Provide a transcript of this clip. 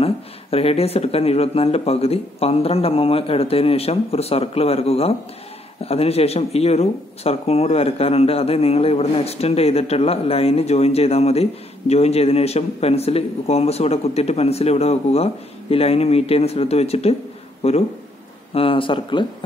Radius എടുക്കാൻ 24-ന്റെ പകുതി 12 mm എടുത്തതിന് ശേഷം ഒരു സർക്കിൾ വരക്കുക. അതിനുശേഷം ഈ ഒരു സർക്കിളും കൂടി വരക്കാനുണ്ട്. അത് നിങ്ങൾ ഇവിടുന്ന് എക്സ്റ്റെൻഡ് ചെയ്തിട്ടുള്ള ലൈന് ജോയിൻ ചെയ്താൽ മതി. ജോയിൻ ചെയ്തതിനു ശേഷം പെൻസിൽ കോമ്പസ് ഇവിടെ കുത്തിയിട്ട് പെൻസിൽ ഇവിടെ വെക്കുക. ഈ ലൈന് മീറ്റ് ചെയ്യുന്ന സ്ഥലത്ത് വെച്ചിട്ട് ഒരു സർക്കിള്.